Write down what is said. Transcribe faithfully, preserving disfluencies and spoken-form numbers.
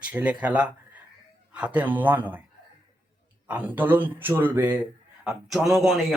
ছেলে খেলা হাতের মোয়া নয়। আন্দোলন চলবে আর জনগণ এই।